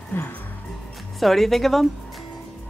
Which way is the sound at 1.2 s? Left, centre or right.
Centre.